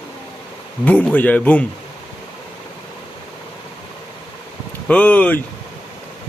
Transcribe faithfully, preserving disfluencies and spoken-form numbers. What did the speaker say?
Broom হয়ে যায়, broom. ওই।